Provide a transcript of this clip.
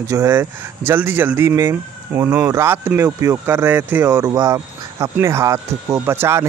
जो है जल्दी जल्दी में उन्होंने रात में उपयोग कर रहे थे और वह अपने हाथ को बचा।